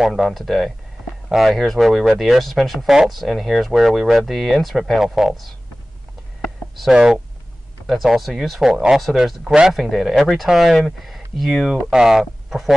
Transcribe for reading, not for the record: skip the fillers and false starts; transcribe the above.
On today. Here's where we read the air suspension faults, and here's where we read the instrument panel faults. So that's also useful. Also, there's graphing data. Every time you perform